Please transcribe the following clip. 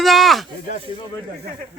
ना।